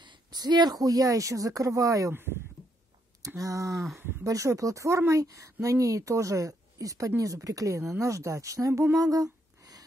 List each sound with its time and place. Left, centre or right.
0.0 s a woman's voice: right
3.3 s a woman's voice: right
3.7 s speech: centre
4.2 s a woman's voice: right
8.9 s a sound: right